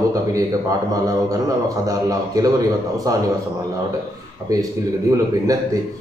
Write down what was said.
නමුත් අපිට ඒක පාඨමාලාවන් ගණනාවක් හදාරලා කෙලවරේවත් අවසානයේවත් සමහරවිට අපේ ස්කිල් එක ඩෙවලොප් වෙන්නේ නැත්තේ.